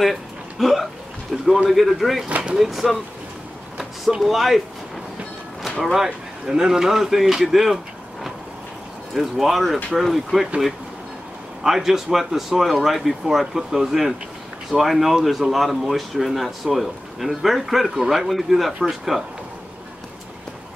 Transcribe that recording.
Is going to get a drink. I need some life. All right, and then another thing you could do is water it fairly quickly. I just wet the soil right before I put those in, so I know there's a lot of moisture in that soil. And it's very critical right when you do that first cut.